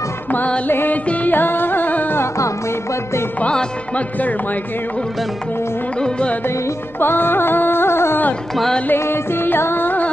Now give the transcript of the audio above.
Malaysia அமைவதை பார், மக்கள் மகிழ்வுடன் கூடுவதை பார் மலேசியா.